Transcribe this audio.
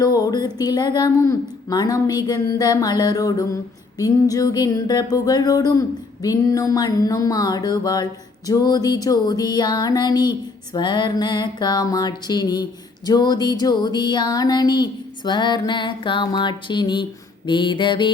திலகமும் மணம் மிகுந்த மலரொடும் விஞ்சுகின்ற புகழொடும் விண்ணும் மண்ணும் ஆடுவாள். ஜோதி ஜோதியானனி ஸ்வர்ண காமாட்சினி, ஜோதி ஜோதியானனி ஸ்வர்ண காமாட்சினி. வேத.